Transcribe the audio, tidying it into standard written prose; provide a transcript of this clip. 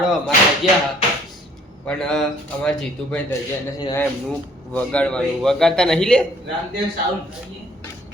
અમારા ગયા, પણ અમારા જીતુભાઈ દરિયા નહીં, આ એમનું વગાડવાનું વગાડતા નહીં લે. રામદેવ સાઉન્ડ.